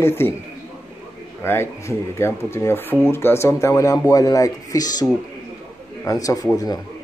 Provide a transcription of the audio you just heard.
Anything, right? You can put in your food, because sometimes when I'm boiling like fish soup and so forth, you know.